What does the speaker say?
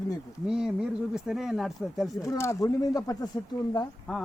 మీకు. మీరు చూపిస్తేనే నడుస్తుంది, తెలుసు. ఇప్పుడు ఆ గుండె మీద పచ్చ చెట్టు ఉందా?